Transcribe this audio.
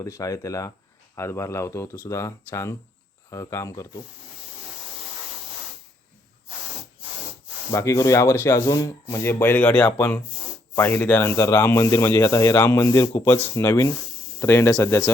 शाळेत त्याला हातभार लावतो, तो सुद्धा छान काम करतो. बाकी करू यावर्षी अजून म्हणजे बैलगाडी आपण पाहिली, त्यानंतर राम मंदिर, म्हणजे आता हे राम मंदिर खूपच नवीन ट्रेंड आहे सध्याचं.